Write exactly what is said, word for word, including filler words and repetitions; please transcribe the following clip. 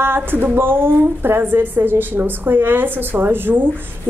Tudo bom? Prazer se a gente não se conhece, eu sou a Ju.